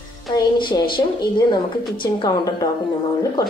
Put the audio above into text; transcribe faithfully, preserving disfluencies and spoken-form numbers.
അതിന് ശേഷം ഇത് നമുക്ക് കിച്ചൺ കൗണ്ടർ ടോപ്പിന് മുകളിൽ കുറച്ച്.